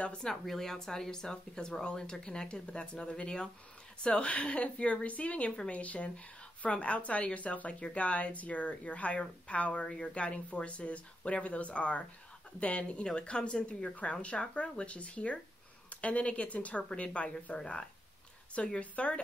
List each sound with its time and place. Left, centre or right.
0.5 s speech: centre; by 17.6 s left
17.6 s speech: left
18.8 s speech: left